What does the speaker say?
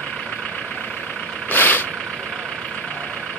(no speech)